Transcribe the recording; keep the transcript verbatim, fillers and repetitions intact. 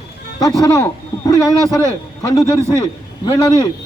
తక్షణం ఇప్పటికైనా సరే కళ్ళు తెరిచి వీళ్ళని.